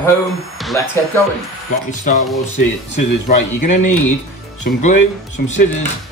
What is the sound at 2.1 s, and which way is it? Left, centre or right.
Speech, centre.